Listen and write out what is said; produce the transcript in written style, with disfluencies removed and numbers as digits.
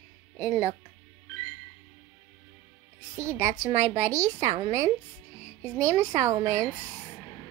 And look. See, that's my buddy, Salmons. His name is Salmons.